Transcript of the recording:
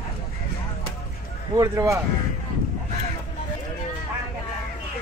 பூ எடுத்துட்டு வா.